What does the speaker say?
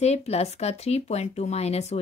से प्लस का 3.2 माइनस हो।